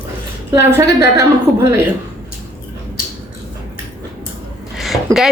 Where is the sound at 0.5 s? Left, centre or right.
Centre.